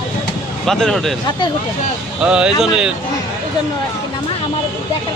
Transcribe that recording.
ভাতের হোটেল। ভাতের হোটেল। এই জন্য। এই জন্য আজকে নামা আমার দেখার।